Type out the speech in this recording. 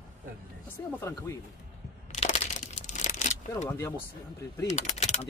Stiamo tranquilli. Però andiamo sempre primi.